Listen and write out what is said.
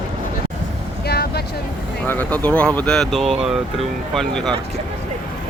Я бачила в інтернеті. Так, а та дорога веде до Тріумфальної арки.